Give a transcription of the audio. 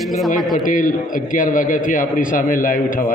નરેન્દ્રભાઈ પટેલ 11 વાગ્યાથી આપણી સામે લાઈવ થવા.